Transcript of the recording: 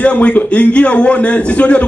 Iko, ingia uone. Sisi wenyewe.